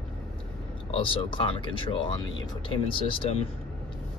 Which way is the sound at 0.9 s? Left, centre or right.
Left.